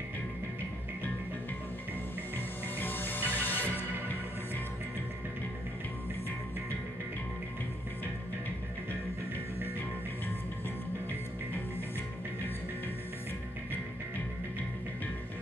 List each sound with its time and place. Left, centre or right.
2.3 s music: left